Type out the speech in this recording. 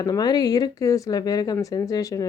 அந்த மாதிரி இருக்குது சில பேருக்கு அந்த சென்சேஷன்.